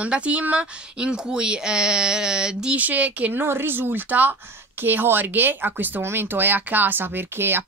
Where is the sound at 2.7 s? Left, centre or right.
Right.